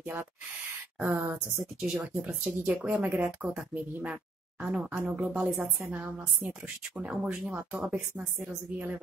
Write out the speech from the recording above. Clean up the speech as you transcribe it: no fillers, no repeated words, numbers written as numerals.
Dělat, co se týče životního prostředí. Děkujeme, Grétko, tak my víme. Ano, globalizace nám vlastně trošičku neumožnila to, abych jsme si rozvíjeli.